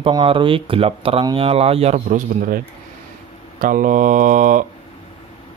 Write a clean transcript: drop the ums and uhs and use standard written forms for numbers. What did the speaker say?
Mempengaruhi gelap terangnya layar bro sebenarnya. Kalau.